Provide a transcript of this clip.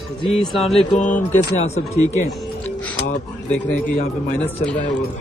जी अस्सलाम वालेकुम, कैसे हैं आप सब? ठीक हैं? आप देख रहे हैं कि यहाँ पे माइनस चल रहा है और।